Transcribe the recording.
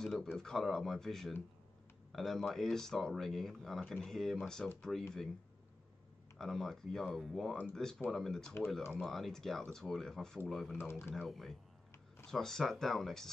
A little bit of colour out of my vision, and then my ears start ringing, and I can hear myself breathing. And I'm like, yo, what? And at this point, I'm in the toilet. I'm like, I need to get out of the toilet. If I fall over, no one can help me. So I sat down next to